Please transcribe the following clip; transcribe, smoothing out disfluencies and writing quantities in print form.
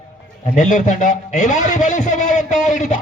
ನೆಲ್ಲೂರು ತಂಡ. ಈ ಬಾರಿ ಬಲಿಷ್ಠವಾದಂತಹ ಹಿಡಿತ.